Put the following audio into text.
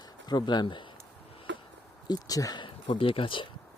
Problemy. Idźcie pobiegać.